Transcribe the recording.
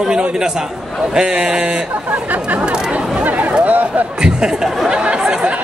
みの皆さん、すいません。